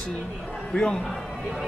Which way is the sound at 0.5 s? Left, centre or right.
Left.